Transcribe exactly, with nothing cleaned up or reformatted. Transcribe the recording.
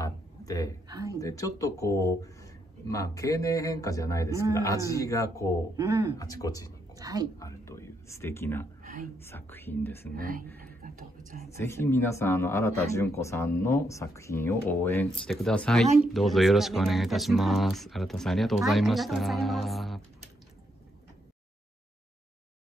あって、はい、でちょっとこうまあ経年変化じゃないですけど、うん、味がこう、うん、あちこちにこう、はい、あるという素敵な作品ですね。はい、ありがとうございます。ぜひ皆さん、あの新田純子さんの作品を応援してください。はい、どうぞよろしくお願いいたします。新田さん、ありがとうございました。はい、ありがとうございます。